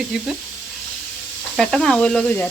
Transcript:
ഇത് പെട്ടെന്നാവുമല്ലോ എന്ന് വിചാരിച്ചു.